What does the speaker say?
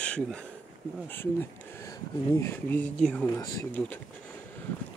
Шины. Да, шины, они везде у нас идут.